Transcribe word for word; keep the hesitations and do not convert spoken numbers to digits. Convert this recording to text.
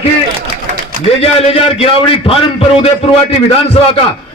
ले जा ले जा गिरावड़ी फार्म पर उदयपुरवाटी विधानसभा का।